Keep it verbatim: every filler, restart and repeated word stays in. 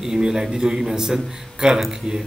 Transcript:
Email I D जो कि mention कर रखी है।